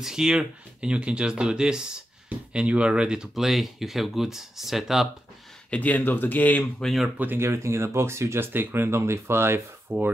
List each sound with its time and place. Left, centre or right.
0.0 s speech: centre
2.2 s speech: right
3.4 s speech: centre
5.7 s speech: left
6.8 s speech: centre
7.3 s speech: right
8.5 s speech: right